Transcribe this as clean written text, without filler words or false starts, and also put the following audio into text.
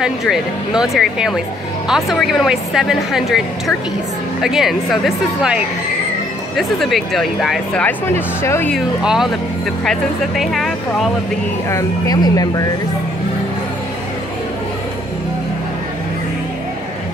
100 military families. Also, we're giving away 700 turkeys again. So this is a big deal, you guys. So I just wanted to show you all the presents that they have for all of the family members.